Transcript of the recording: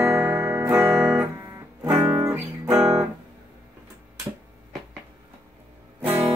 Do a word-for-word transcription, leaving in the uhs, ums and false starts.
(no speech)